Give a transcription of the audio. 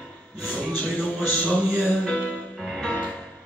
风吹动我双眼。